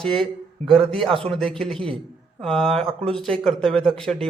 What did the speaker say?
गर्दी असून देखील ही अकलूजचे कर्तव्यदक्ष डी.